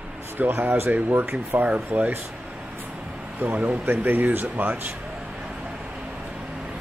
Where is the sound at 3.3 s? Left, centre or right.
Right.